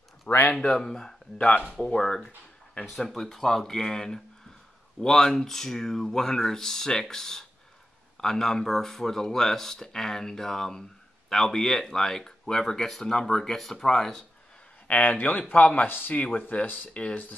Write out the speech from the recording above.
Random.org and simply plug in 1 to 106, a number for the list, and that'll be it. Like, whoever gets the number gets the prize. And the only problem I see with this is the